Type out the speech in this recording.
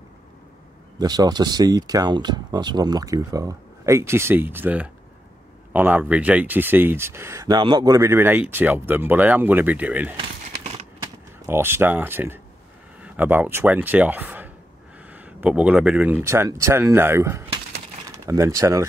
The sort of seed count, that's what I'm looking for. 80 seeds there, on average, 80 seeds. Now, I'm not going to be doing 80 of them, but I am going to be doing, or starting, about 20 off. But we're going to be doing 10 now, and then 10 a